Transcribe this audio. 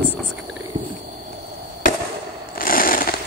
This is great.